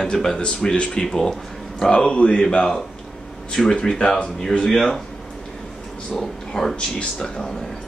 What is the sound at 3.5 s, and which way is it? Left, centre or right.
Speech, centre.